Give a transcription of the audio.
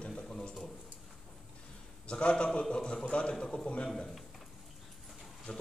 In tako navzdol. Zakaj je ta podatek tako pomemben? Zato,